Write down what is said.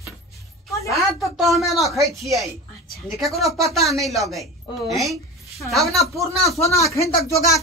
सात तह में रखै छियै। अच्छा। जे केकरो पता नहीं लगै। हैं, तब ना पुरना सोना अखन तक जोगा।